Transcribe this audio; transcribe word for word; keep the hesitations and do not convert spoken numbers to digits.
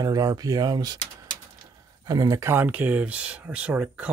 R P Ms. And then the concaves are sort of